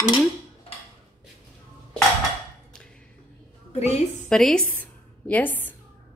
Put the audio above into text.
Bariis. Bariis, yes.